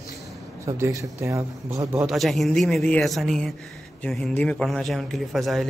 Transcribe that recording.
सब देख सकते हैं आप, बहुत बहुत अच्छा। हिंदी में भी ऐसा नहीं है, जो हिंदी में पढ़ना चाहें उनके लिए फ़ज़ाइल।